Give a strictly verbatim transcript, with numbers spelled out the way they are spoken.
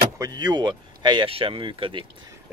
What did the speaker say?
Hogy jól, helyesen működik.